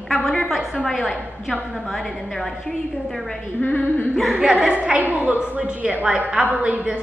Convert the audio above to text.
I wonder if like somebody like jumped in the mud and then they're like, here you go, they're ready. Yeah, this table looks legit. Like, I believe this.